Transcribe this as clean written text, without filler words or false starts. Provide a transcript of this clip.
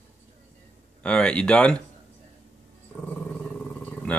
All right, you done? No.